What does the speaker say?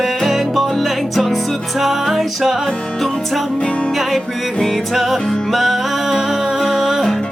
งบรรเลงจนสุดท้ายฉันต้องทำยังไงเพื่อให้เธอมา